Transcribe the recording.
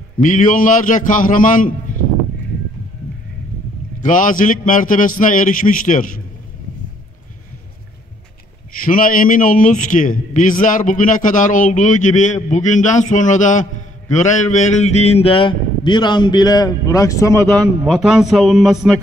Milyonlarca kahraman gazilik mertebesine erişmiştir. Şuna emin olunuz ki bizler bugüne kadar olduğu gibi bugünden sonra da görev verildiğinde bir an bile duraksamadan vatan savunmasına.